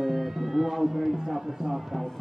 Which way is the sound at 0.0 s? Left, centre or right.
Centre.